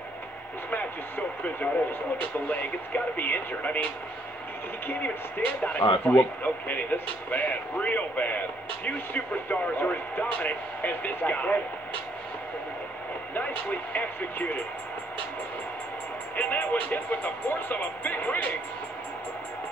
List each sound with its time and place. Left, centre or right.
0.7 s speech: left
5.6 s speech: left
13.3 s speech: left
16.3 s speech: left